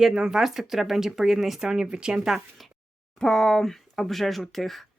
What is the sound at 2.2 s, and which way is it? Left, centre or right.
Speech, centre.